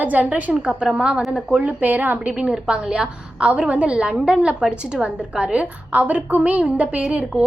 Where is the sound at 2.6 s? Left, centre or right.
Right.